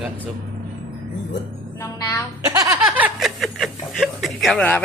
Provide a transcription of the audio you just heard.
ซุป น้องนาว ครับ.